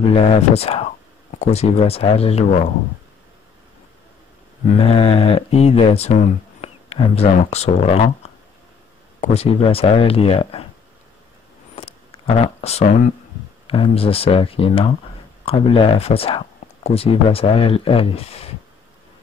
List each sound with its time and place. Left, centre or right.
0.1 s speech: left
4.8 s speech: left
11.7 s a sound: left
13.7 s speech: left